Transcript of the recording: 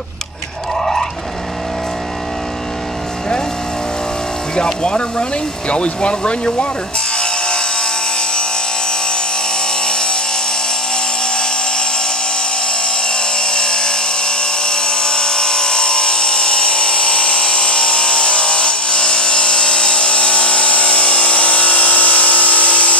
Okay. We got water running. You always want to run your water.